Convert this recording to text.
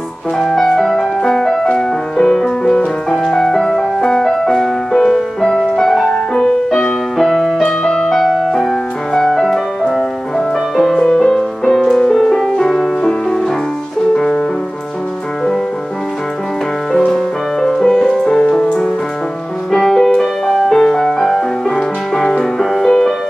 (no speech)